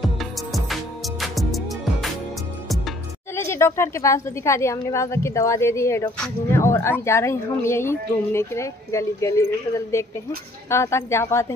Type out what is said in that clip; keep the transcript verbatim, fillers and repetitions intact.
चलिए जी डॉक्टर के पास तो दिखा दिया हमने, बाबा की दवा दे दी है डॉक्टर जी ने, और अभी जा रहे हैं हम यही घूमने के लिए गली गली में, मतलब देखते हैं कहाँ तक जा पाते हैं।